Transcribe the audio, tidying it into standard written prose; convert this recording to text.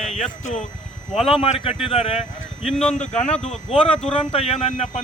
ಎತ್ತು ಹೊಲ ಮಾರಿ ಕಟ್ಟಿದ್ದಾರೆ. ಇನ್ನೊಂದು ಘೋರ ದುರಂತ ಏನನ್ನಪ್ಪ.